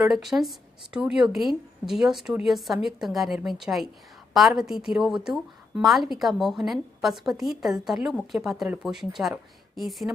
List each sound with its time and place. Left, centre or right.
0.0 s speech: centre